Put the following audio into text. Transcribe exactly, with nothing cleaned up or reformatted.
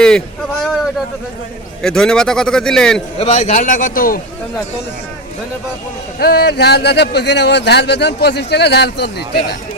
এই ধনে পাতা কত করে দিলেন? এ ভাই, ঝালটা কত? ঝাল যাচ্ছে ঝাল বেতন পঁচিশ টাকা, ঝাল চল্লিশ টাকা।